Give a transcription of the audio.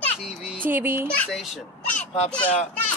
TV. TV. Station. Pops out.